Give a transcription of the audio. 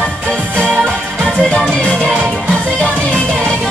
글쎄요, 아직 아니에요, 아직 아니에요.